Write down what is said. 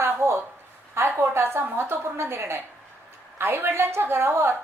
आहोत हायकोर्टाचा महत्त्वपूर्ण निर्णय. आई वडिलांच्या घरावर.